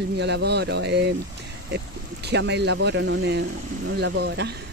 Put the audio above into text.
Il mio lavoro e chi ama il lavoro non lavora.